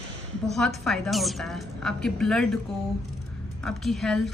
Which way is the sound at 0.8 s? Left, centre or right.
Centre.